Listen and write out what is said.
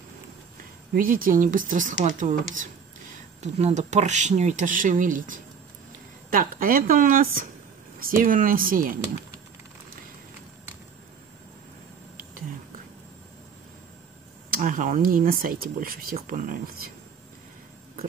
Видите, они быстро схватываются. Тут надо поршней-то шевелить. Так, а это у нас северное сияние. Так. Ага, он мне и на сайте больше всех понравился.